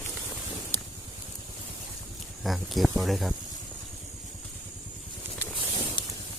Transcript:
ห่างเก็บเอาเลยครับ